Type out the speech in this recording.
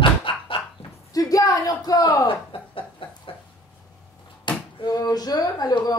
Tu gagnes encore. Au jeu, malheureux.